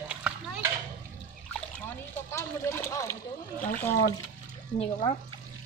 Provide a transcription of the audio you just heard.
ล้างก่อน นี่ก็ล้าง